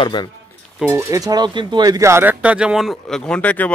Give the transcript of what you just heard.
পারবেন। তো এছাড়াও কিন্তু এদিকে আর একটা যেমন ঘন্টায়।